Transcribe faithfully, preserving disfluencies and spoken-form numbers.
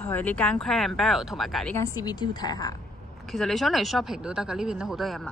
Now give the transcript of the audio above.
去呢間 Crate and Barrel 同埋隔離呢間 C B D 睇下。其實你想嚟 shopping 都得㗎，呢邊都好多嘢買。